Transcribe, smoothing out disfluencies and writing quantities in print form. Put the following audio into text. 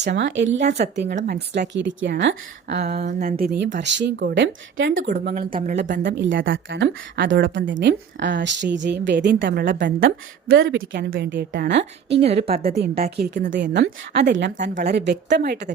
എല്ലാ സത്യങ്ങളും മനസ്സിലാക്കിയിരിക്കുകയാണ്. നന്ദിനിയും വർഷയും കൂടെ രണ്ട് കുടുംബങ്ങളും തമ്മിലുള്ള ബന്ധം ഇല്ലാതാക്കാനും അതോടൊപ്പം തന്നെ ശ്രീജയും വേദയും തമ്മിലുള്ള ബന്ധം വേർപിരിക്കാനും വേണ്ടിയിട്ടാണ് ഇങ്ങനൊരു പദ്ധതി ഉണ്ടാക്കിയിരിക്കുന്നത് എന്നും അതെല്ലാം താൻ വളരെ വ്യക്തമായിട്ട് തന്നെ.